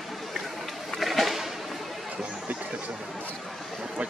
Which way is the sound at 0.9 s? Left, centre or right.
Centre.